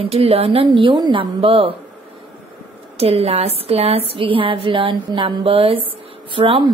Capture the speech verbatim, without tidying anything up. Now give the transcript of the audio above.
To learn a new number. Till last class we have learned numbers from